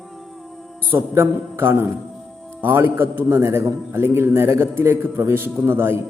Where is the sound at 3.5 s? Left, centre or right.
Right.